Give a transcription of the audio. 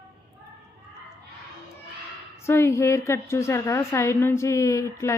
So ఈ hair cut చూసారు కదా, సైడ్ నుంచి ఇట్లా.